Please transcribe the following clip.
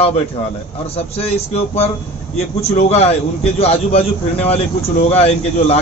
बैठे वाला है। और सबसे इसके ऊपर ये कुछ लोग आए, उनके जो आजू बाजू फिरने वाले कुछ लोग आए, इनके जो।